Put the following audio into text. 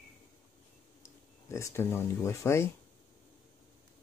Let's turn on the Wi-Fi.